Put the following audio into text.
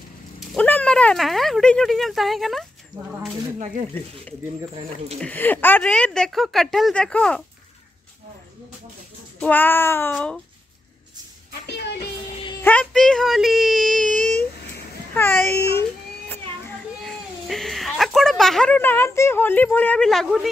ᱩᱱᱟᱹᱜ ᱢᱟᱨᱟᱝ ᱮᱱᱟ, ᱦᱮᱸ? ᱦᱩᱰᱤᱧ ᱦᱩᱰᱤᱧ ᱮᱢ ᱛᱟᱦᱮᱸ ᱠᱟᱱᱟ। ᱫᱤᱱ ᱜᱮ ᱛᱟᱦᱮᱱᱟ ᱦᱩᱰᱤᱧ। अरे देखो कटहल देखो। Wow. Happy Holi. Happy Holi. Hi. ଆଉ କ'ଣ ବାହାରୁ ନାହାନ୍ତି, ହୋଲି ଭଳିଆ ବି ଲାଗୁନି।